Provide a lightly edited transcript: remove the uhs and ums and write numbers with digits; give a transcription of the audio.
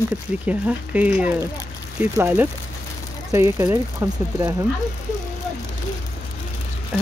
كتكليكيها كيطلع لك، حتى هي كذلك ب5 دراهم.